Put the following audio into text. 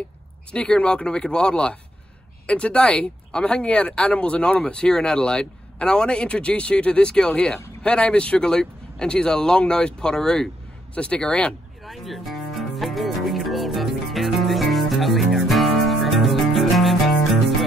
It's Nick here and welcome to Wicked Wildlife. And today, I'm hanging out at Animals Anonymous here in Adelaide, and I want to introduce you to this girl here. Her name is Sugarloop, and she's a long-nosed potoroo. So stick around. Dangerous. For more Wicked Wildlife encounters, this is Tully, our resident scrub.